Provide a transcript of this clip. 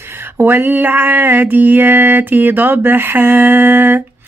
والعاديات ضبحا.